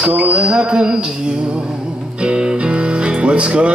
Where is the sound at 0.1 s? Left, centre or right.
Right.